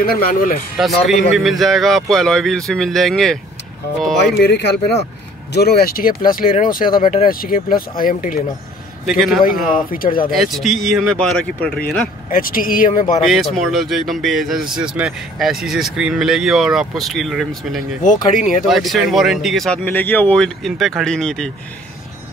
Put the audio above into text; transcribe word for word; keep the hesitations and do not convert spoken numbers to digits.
अंदर मैनुअल है, touch screen भी मिल जाएगा आपको, एलॉय व्हील्स भी मिल जाएंगे। हाँ, तो भाई मेरे ख्याल पे ना जो लोग एच टी के प्लस ले रहे हैं ना, उससे ज़्यादा बेटर है एच टी के plus I am T लेना, लेकिन भाई हाँ फीचर ज़्यादा। H T E हमें बारह की पड़ रही है ना, H T E हमें बारह बेस मॉडल जो एकदम बेस है, जिसमें ऐसी सी स्क्रीन मिलेगी और आपको स्टील रिम्स मिलेंगे। वो खड़ी नहीं है तो एक्सटेंड वारंटी के साथ मिलेगी और वो इन पे खड़ी नहीं थी।